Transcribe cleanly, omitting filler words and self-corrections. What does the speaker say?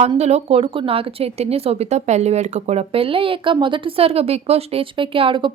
అందులో కొడుకు నాగ చైతన్య, శోభిత పెళ్లి వేడుక కూడా. పెళ్ళయ్యాక మొదటిసారిగా big boss stage పైకి అడుగు.